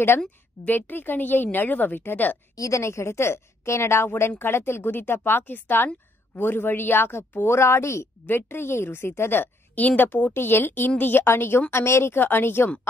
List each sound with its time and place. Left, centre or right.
0.7 s speech: left
2.5 s a woman's voice: left
8.3 s speech: left